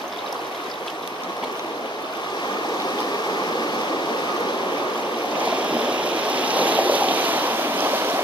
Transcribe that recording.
(no speech)